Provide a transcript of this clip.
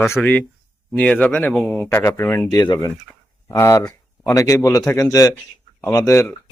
সরাসরি নিয়ে যাবেন এবং টাকা পেমেন্ট দিয়ে যাবেন। আর অনেকেই বলে থাকেন যে আমাদের